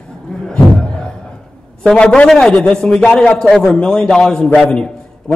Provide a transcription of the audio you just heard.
So my brother and I did this, and we got it up to over $1 million in revenue.